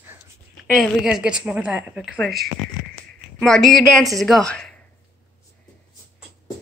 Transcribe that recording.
Hey, we gotta get some more of that epic footage. Mar, do your dances, go.